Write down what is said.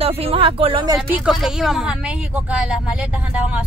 Fuimos a Colombia, el pico que íbamos. A México, que las maletas andaban.